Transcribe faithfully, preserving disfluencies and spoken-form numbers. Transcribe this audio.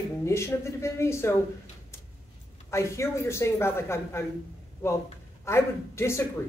Recognition of the divinity. So I hear what you're saying about like I'm, I'm well, I would disagree.